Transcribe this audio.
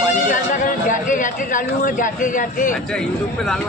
जाते जाते चालू है, जाते जाते। अच्छा, यूट्यूब पे डालना।